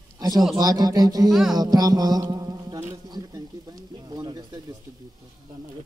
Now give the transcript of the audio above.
अच्छा, वाटर टैंकी from.